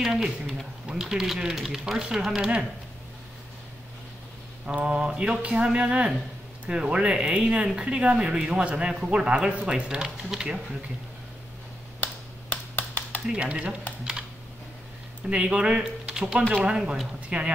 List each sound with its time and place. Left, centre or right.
0.0 s speech: centre
4.6 s speech: centre
12.0 s finger snapping: left
13.3 s speech: centre
15.2 s speech: centre